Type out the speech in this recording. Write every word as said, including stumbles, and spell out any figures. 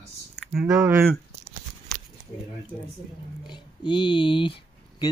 No. Well, you don't do anything. E.